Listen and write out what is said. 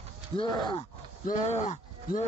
Why? Why?